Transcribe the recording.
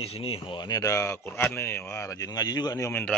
Sini, wah ini ada Quran nih. Wah, rajin ngaji juga nih Om Hendra.